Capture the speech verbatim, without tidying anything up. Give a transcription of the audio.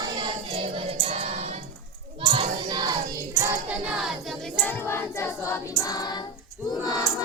याचे वरदान. उपासनाची प्रार्थना जगे सर्वांचा स्वाभिमान. तुम्हा.